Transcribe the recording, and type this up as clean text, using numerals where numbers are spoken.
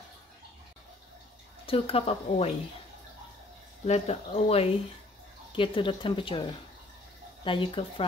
2 cups of oil. Let the oil get to the temperature that you could fry.